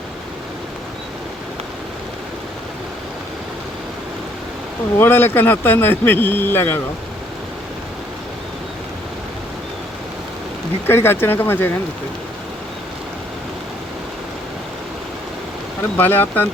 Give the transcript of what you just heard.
ఓడ లెక్క నత్తంది అది మెల్లగా. ఇక్కడికి వచ్చినాక మంచిగా అనిపిస్తుంది. అరే భలే వస్తుంది.